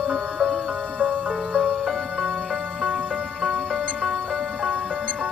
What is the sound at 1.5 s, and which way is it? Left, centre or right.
Music, centre.